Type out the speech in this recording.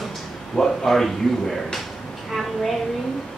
What are you wearing? I'm wearing.